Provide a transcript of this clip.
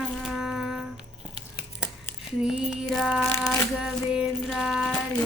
Shri Raghavendra.